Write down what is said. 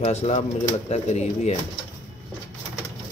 फैसला मुझे लगता है करीब ही है।